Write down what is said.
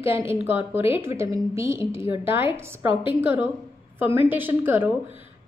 Can incorporate vitamin B into your diet. Sprouting करो, fermentation करो।